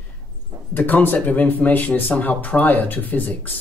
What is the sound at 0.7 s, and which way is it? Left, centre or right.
Speech, left.